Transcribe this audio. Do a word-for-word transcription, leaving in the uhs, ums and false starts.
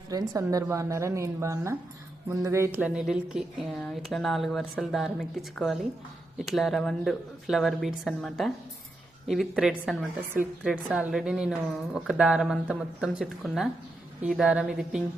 Friends అందరు బాగున్నారా? నేను బాగున్నా. ముందుగా ఇట్లా నిడిల్కి ఇట్లా నాలుగు వరుసలు దారం ఎక్కించుకోవాలి. ఇట్లా round flower beads అనమాట. ఇవి థ్రెడ్స్ అనమాట, silk threads. Already నేను ఒక దారం అంతా మొత్తం చుట్టుకున్నా. ఈ దారం ఇది పింక్.